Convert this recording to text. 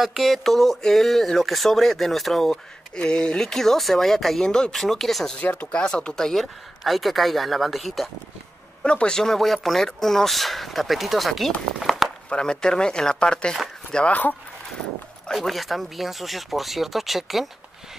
Que todo lo que sobre de nuestro líquido se vaya cayendo. Y pues, si no quieres ensuciar tu casa o tu taller, ahí que caiga en la bandejita. Bueno, pues yo me voy a poner unos tapetitos aquí para meterme en la parte de abajo. Ay, güey, ya están bien sucios, por cierto, chequen.